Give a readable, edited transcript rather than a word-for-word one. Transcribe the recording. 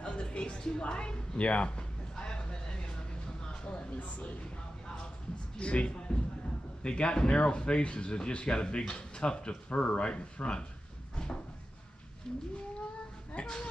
Oh, the face too wide? Yeah. Well, let me see. See, they got narrow faces. They just got a big tuft of fur right in front. Yeah, I don't know.